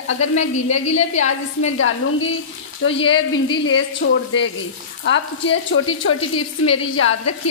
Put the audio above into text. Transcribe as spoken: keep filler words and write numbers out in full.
अगर मैं गीले गीले प्याज इसमें डालूंगी तो ये भिंडी लेस छोड़ देगी। आप ये छोटी छोटी टिप्स मेरी याद रखिए।